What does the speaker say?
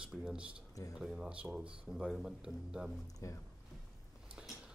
Experienced playing in that sort of environment, and